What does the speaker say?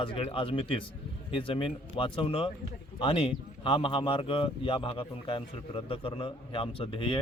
आजमितीस ही जमीन वाचवणं आणि हा महामार्ग या भागातून कायमस्वरूपी रद्द करणं हे आमचं ध्येय आहे.